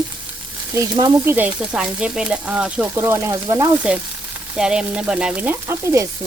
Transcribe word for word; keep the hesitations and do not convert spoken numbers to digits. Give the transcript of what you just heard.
ફ્રીજમાં મૂકી દઈશ, તો સાંજે પહેલાં છોકરો અને હસબન્ડ આવશે ત્યારે એમને બનાવીને આપી દઈશું.